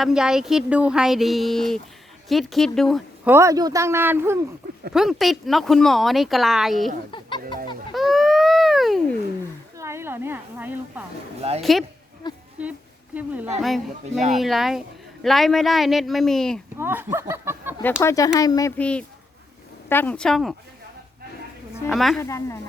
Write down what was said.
ลำไยคิดดูให้ดี คิดดูโหอยู่ตั้งนานเพิ่งติดเนาะคุณหมอนี่กลาย เป็นไร เอ้ย ไลฟ์เหรอเนี่ย ไลฟ์หรือเปล่า ไล คลิป คลิปหรือไลฟ์ ไม่มีไลฟ์ไลฟ์ไม่ได้เน็ตไม่มี เดี๋ยวค่อยจะให้แม่พี่ตั้งช่อง เอามา ช่วยดันหน่อยนะ